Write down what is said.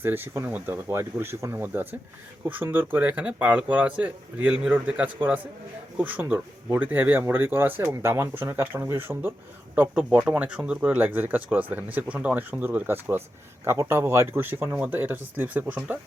শিফনের মধ্যে হবে, হোয়াইট গোল্ড শিফনের মধ্যে আছে। খুব সুন্দর করে এখানে পার্ল করা আছে, রিয়েল মিরর দিয়ে কাজ করা আছে, খুব সুন্দর। বডিতে হেভি এমব্রয়ডারি করা আছে এবং দামান পোষণের কাজটা অনেক বেশি সুন্দর। Top to bottom অনেক সুন্দর করে লাক্সারি কাজ করা আছে। দেখেন নিচের পোষণটা অনেক সুন্দর করে কাজ করা আছে। কাপড়টা হবে হোয়াইট গোল্ড শিফনের মধ্যে। এটা হচ্ছে স্লিভসের পোষণটা।